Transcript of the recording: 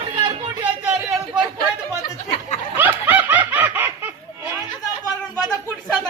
வீட்டுக்காரர் கூட்டி வச்சாரு, எனக்கு ஒரு குழந்தை வந்துச்சு. குழந்தை தான் பிறக்கணும்னு பார்த்தா குட்டி சாத்தான்.